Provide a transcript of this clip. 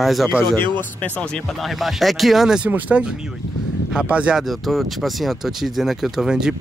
Mas, rapaziada. E joguei a suspensãozinha pra dar uma rebaixada. É que ano esse Mustang? 2008. Rapaziada, eu tô, tipo assim, eu tô te dizendo aqui, eu tô vendo de